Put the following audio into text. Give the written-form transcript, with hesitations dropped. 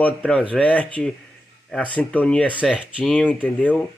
Modo transverte, a sintonia é certinho, entendeu?